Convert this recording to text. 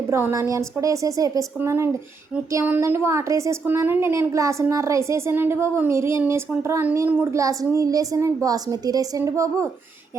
Brown onions కూడా వేసేసి వేపేసుకున్నానండి. ఇంకేముందండి, వాటర్ వేసేసుకున్నానండి. నేను గ్లాసున్నర రైస్ వేసానండి బాబు. మీరు ఎన్ని వేసుకుంటారో అన్ని. నేను 3 గ్లాసులు నీళ్ళు వేసానండి. బాస్మతి రైస్ అండి బాబు.